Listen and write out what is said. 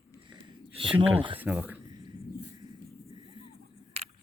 Şuna bak. Kalitesine bak.